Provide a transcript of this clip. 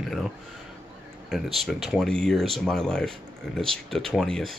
You know? And it's been 20 years of my life, and it's the 20th.